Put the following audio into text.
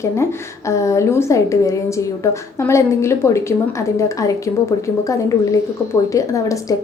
തന്നെ ലൂസായിട്ട് വരികയും ചെയ്യും കേട്ടോ. നമ്മൾ എന്തെങ്കിലും പൊടിക്കുമ്പം അതിന്റെ അരയ്ക്കുമ്പോൾ പൊടിക്കുമ്പോൾ ഒക്കെ അതിന്റെ ഉള്ളിലേക്കൊക്കെ പോയിട്ട് അത് അവിടെ സ്റ്റക്ക്.